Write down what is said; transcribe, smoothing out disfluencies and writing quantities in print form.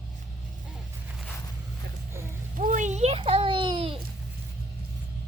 Поїхали!